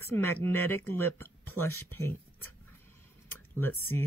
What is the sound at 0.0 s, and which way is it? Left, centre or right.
Speech, centre.